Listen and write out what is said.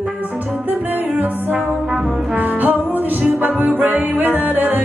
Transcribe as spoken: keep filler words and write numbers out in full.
Listen to the player of song. Hold the shoe back will brain without.